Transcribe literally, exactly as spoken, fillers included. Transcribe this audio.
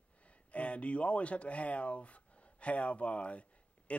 And do you always have to have, have uh,